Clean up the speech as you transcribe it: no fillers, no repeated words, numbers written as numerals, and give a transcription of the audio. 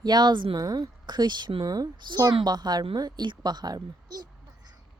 Yaz mı, kış mı, sonbahar mı, ilkbahar mı? İlkbahar.